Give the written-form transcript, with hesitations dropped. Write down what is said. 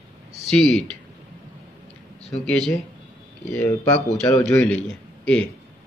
see it. શું કહે છે? પાકું, ચાલો જોઈ લઈએ. એ.